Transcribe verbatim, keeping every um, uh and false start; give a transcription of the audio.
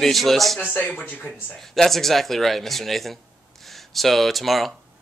Speechless. You would like to say, but you couldn't say. That's exactly right, Mister Nathan. So tomorrow,